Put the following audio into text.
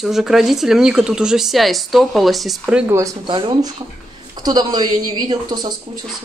Уже к родителям. Ника тут уже вся истопалась, испрыгалась. Вот Аленушка. Кто давно ее не видел, кто соскучился.